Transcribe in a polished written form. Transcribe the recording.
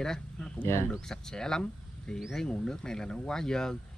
Đó, nó cũng không được sạch sẽ lắm. Thì thấy nguồn nước này là nó quá dơ.